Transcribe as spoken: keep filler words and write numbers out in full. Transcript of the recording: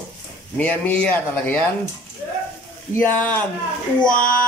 Mia-mia talaga yan. Yan. Wow!